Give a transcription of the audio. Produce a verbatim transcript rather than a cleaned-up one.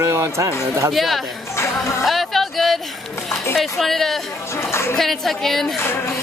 Really long time. How's Yeah, uh, it felt good. I just wanted to kind of tuck in.